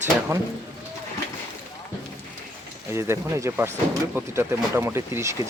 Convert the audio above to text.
এখন এই যে দেখুন, এই যে পার্সেলগুলি প্রতিটাতে মোটামুটি 30 কেজি।